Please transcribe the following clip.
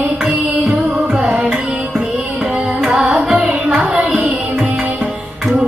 திருவடி திருமகள் மடிமேல்.